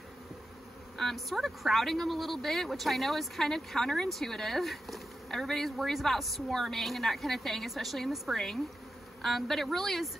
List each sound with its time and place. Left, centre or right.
0.9 s speech: centre